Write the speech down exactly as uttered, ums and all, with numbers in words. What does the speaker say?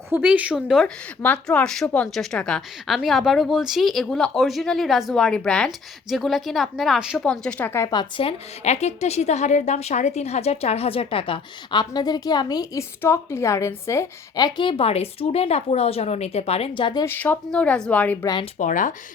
খুবই সুন্দর, মাত্র আটশো পঞ্চাশ টাকা। আমি আবারও বলছি, এগুলো অরিজিনালি রাজওয়ারি ব্র্যান্ড, যেগুলো কিনা আপনারা আটশো পঞ্চাশ টাকায় পাচ্ছেন। এক একটা সীতাহারের দাম সাড়ে তিন হাজার, চার হাজার টাকা। আপনাদেরকে আমি স্টক ক্লিয়ারেন্সে একেবারে স্টুডেন্ট আপুরাও যেন নিতে পারেন, যাদের স্বপ্ন রাজওয়ারি ব্র্যান্ড পরা।